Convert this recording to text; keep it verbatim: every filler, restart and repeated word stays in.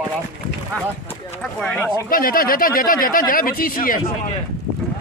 来，等下，等下，等下，等下，等下，还袂支持的。